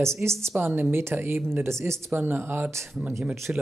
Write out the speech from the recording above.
Das ist zwar eine Metaebene, das ist zwar eine Art, wenn man hier mit Schiller